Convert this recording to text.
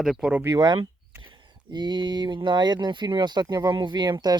Porobiłem. I na jednym filmie ostatnio wam mówiłem też,